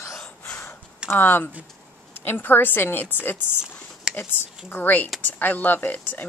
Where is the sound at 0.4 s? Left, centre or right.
Left.